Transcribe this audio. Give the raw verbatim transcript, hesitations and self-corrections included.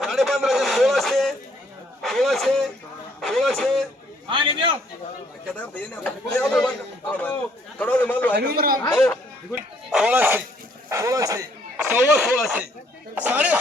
साडे पंधराशे, सोळाशे, सोळाशे, सोळाशे. केदार, ये ना. थोडा माल आहे. हो. सोळाशे, सोळाशे, सव्वा सोळाशे, साडे.